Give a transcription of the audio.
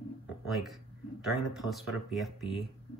Like, during the post-split of BFB,